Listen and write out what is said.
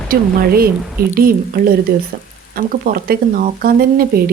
മഴയും ഇടിയും ഉള്ളൊരു ദിവസം. നമുക്ക് പുറത്തേക്ക് നോക്കാൻ തന്നെ പേടി.